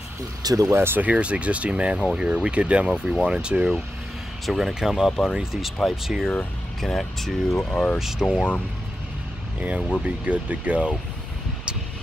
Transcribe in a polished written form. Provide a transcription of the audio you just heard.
To the west. So here's the existing manhole here. We could demo if we wanted to. So we're going to come up underneath these pipes here, connect to our storm, and we'll be good to go.